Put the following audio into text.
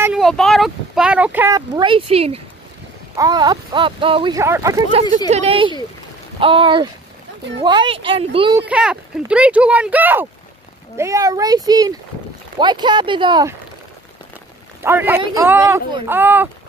Annual bottle cap racing. Our contestants today are white and blue cap. In 3, 2, 1, go! They are racing. White cap is.